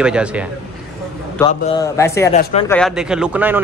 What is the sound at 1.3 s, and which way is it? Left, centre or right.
Speech, centre.